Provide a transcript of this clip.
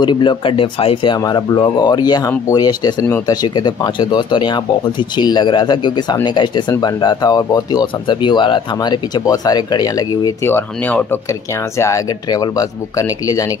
पूरी ब्लॉग का डे 5 है हमारा ब्लॉग। और ये हम पूरी स्टेशन में उतर चुके थे पांचों दोस्त, और यहाँ बहुत ही चिल लग रहा था क्योंकि सामने का स्टेशन बन रहा था और बहुत ही औसम सा भी आ रहा था। हमारे पीछे बहुत सारे गाड़ियाँ लगी हुई थी और हमने ऑटो करके यहाँ से आगे travel bus book करने के लिए जाने।